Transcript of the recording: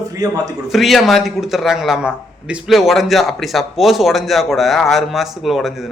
ஃப்ரீயா மாத்தி கொடுத்து ஃப்ரீயாக மாற்றி கொடுத்துட்றாங்களாமா. டிஸ்பிளே உடஞ்சா, அப்படி சப்போஸ் உடஞ்சா கூட 6 மாதத்துக்குள்ள உடஞ்சதுன்னா.